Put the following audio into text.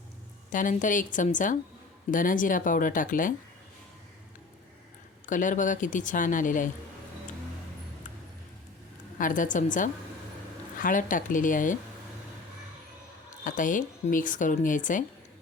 त्यानंतर 1 चमचा धना जिरा पावडर टाकला आहे. कलर बघा किती छान आलेला आहे. अर्धा चमचा हळद टाकलेली आहे. आता हे मिक्स करून घ्यायचं आहे.